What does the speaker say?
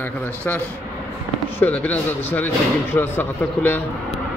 Arkadaşlar şöyle biraz da dışarı çekeyim. Şurası Atakule.